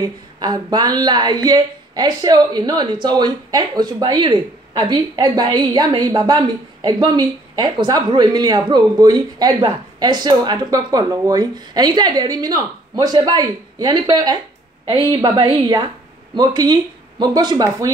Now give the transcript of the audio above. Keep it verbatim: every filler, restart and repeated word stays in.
Àgbáńlá ayé. Ẹ ṣé o, iná ò ní tọ́wọ́ yín. Ẹ òṣùbà yín rè àbí ẹgbà ẹ̀yin ìyá mi, ẹ̀yin bàbá mi, ẹ̀gbọ́n mi, ẹ kò sábúrò, èmi ni àbúrò gbogbo yín. Ẹ gbà, ẹ ṣé o, àdúpẹ́ pọ̀ lọ́wọ́ yín. Ẹ̀yin tẹ̀dẹ̀ rí mi náà, mo ṣe báyìí, ìyẹn ni pé ẹ ẹ̀yin bàbá, ẹ̀yin ìyá, mo kí yín, mo gbóṣùbà fún yín.